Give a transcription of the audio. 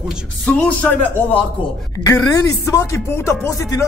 Kuću. Slušaj me ovako. Granny svaki puta posjeti.